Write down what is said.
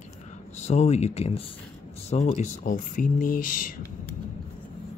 So it's all finished.